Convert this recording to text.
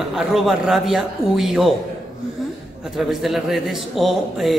@rabiauio a través de las redes o